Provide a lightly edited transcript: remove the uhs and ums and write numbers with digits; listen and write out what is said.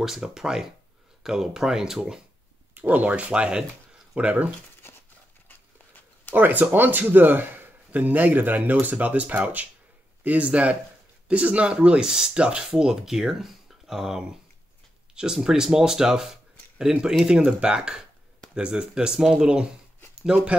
Works like a pry, got a little prying tool or a large flathead, whatever. All right, so on to the negative that I noticed about this pouch is that this is not really stuffed full of gear. It's just some pretty small stuff. I didn't put anything in the back. There's the small little notepad.